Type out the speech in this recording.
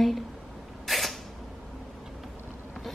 Night.